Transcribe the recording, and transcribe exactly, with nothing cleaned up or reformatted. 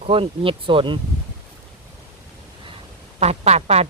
คนเห็ดสน ปาดปาดปาด